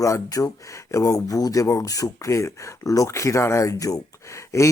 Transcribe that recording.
রাজযোগ এবং বুধ এবং শুক্রের লক্ষ্মীনারায়ণ যোগ। এই